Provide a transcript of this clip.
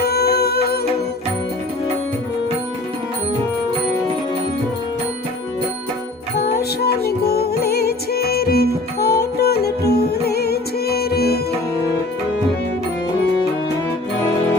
পাষাণ গলেছে রে, অটল টলেছে রে।